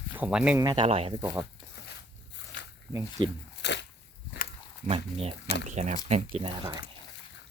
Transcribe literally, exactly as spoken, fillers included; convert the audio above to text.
ผมว่านึ่งน่าจะอร่อยครับพี่โกครับ นึ่งกิน มันเนี่ยมันเทียนครับนึ่งกินน่าอร่อย